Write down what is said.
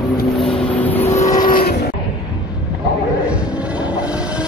(no speech)